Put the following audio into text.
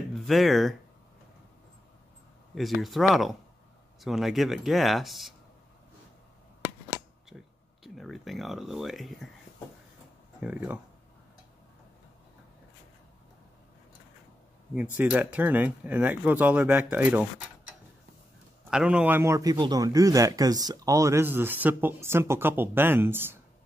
There is your throttle. So when I give it gas, getting everything out of the way here. Here we go. You can see that turning, and that goes all the way back to idle. I don't know why more people don't do that, because all it is is a simple, simple couple bends.